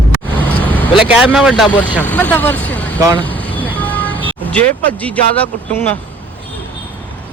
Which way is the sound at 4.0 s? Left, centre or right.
Centre.